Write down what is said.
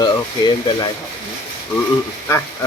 โอเคไม่เป็นไร อ่ะ